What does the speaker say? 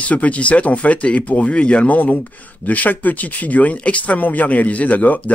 Ce petit set en fait est pourvu également donc de chaque petite figurine extrêmement bien réalisée.